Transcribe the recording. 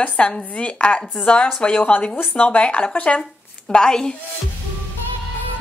Samedi à 10h, soyez au rendez-vous. Sinon, ben, à la prochaine. Bye!